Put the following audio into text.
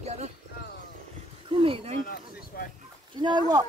Come here then. Do you know what?